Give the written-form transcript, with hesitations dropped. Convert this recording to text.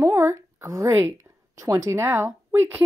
More. Great. 20 now. We can't.